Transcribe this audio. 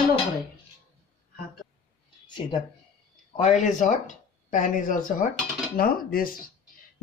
Shallow fry. See, the oil is hot, pan is also hot. Now this.